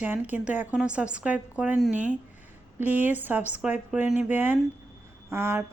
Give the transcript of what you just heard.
কিন্তু এখনও সাবস্ক্রাইব করেননি, প্লিজ সাবস্ক্রাইব করে নেবেন। আর।